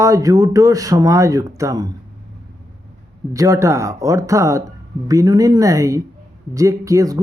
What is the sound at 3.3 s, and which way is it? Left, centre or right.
Speech, centre.